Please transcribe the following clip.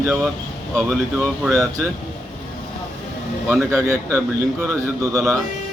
যাবৎ অবহেলিতভাবে পড়ে আছে। অনেক আগে একটা বিল্ডিং করেছে দোতলা।